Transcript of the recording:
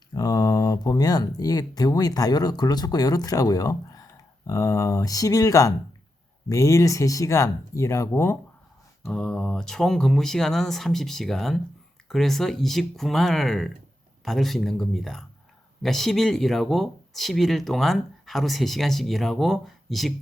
보면 이게 대부분이 다 근로조건 이렇더라고요. 10일간 매일 3시간 일하고 총 근무 시간은 30시간. 그래서 29만을 받을 수 있는 겁니다. 그러니까 10일 일하고 11일 동안 하루 3시간씩 일하고